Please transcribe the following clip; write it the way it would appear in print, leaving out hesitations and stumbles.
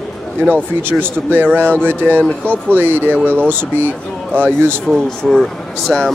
you know, features to play around with, and hopefully they will also be useful for some